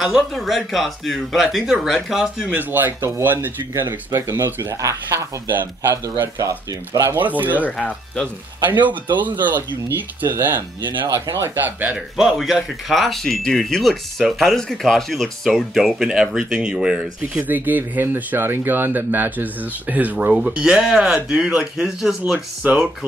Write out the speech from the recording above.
I love the red costume, but I think the red costume is like the one that you can kind of expect the most because half of them have the red costume. But I want to see the other half doesn't. I know, but those ones are like unique to them, you know? I kind of like that better. But we got Kakashi, dude. He looks so... How does Kakashi look so dope in everything he wears? Because they gave him the Sharingan that matches his robe. Yeah, dude. Like his just looks so